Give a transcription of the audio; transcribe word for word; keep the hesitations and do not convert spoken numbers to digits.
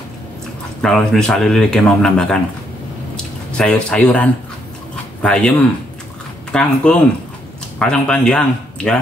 Kalau misalnya Lili mau menambahkan sayur-sayuran, bayam, kangkung, kacang panjang, ya.